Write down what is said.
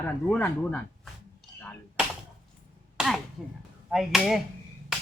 Dunan, dunan. Ai, ge.